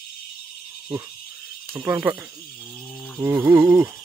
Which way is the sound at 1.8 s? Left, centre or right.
Centre.